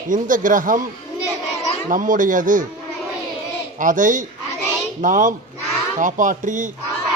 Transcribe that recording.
இந்த கிரகம் நம்முடையது. அதை நாம் காப்பாற்றி.